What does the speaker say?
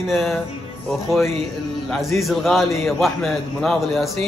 واخوي العزيز الغالي أبو أحمد مناضل ياسين.